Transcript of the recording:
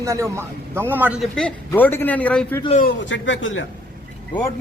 దొంగ మాటలు చెప్పి రోడ్డుకి నేను 20 ఫీట్లు సెట్ బ్యాక్ వదిలాను. రోడ్డు.